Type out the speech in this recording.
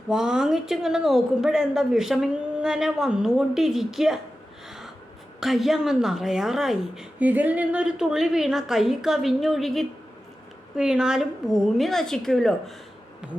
വാങ്ങിച്ചിങ്ങനെ നോക്കുമ്പോഴെന്താ വിഷമിങ്ങനെ വന്നുകൊണ്ടിരിക്കുക. കയ്യങ്ങ് നിറയാറായി. ഇതിൽ നിന്നൊരു തുള്ളി വീണ കൈ കവിഞ്ഞൊഴുകി വീണാലും ഭൂമി നശിക്കുമല്ലോ.